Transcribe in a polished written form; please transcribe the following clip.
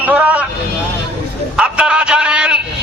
বন্ধুরা, আপনারা জানেন।